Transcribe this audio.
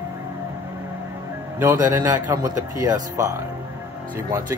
No, that did not come with the PS5. See, once